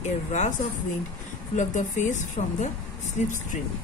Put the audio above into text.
A rush of wind full of the face from the slipstream.